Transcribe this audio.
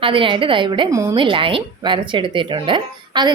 അതിനായിട്ട് ദാ ഇവിടെ 3 ലൈൻ വരച്ചെടുത്തിട്ടുണ്ട്. അത്.